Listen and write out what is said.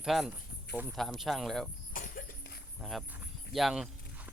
ท่านผมถามช่างแล้ว นะครับ ยัง